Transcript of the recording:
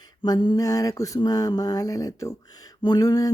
మందార కుసుమ మాలలతో ములున.